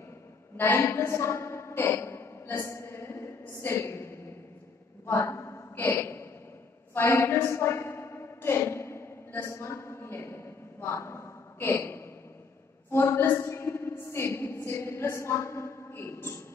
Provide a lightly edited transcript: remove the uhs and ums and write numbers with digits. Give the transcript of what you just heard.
9 plus 1 10 plus 11 17, 1 carry. 5 plus 5 10 plus 1 11, 1 carry. 4 plus 3 7, 7 plus 1 8.